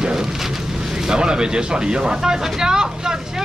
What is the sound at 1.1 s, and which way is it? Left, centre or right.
Speech, right.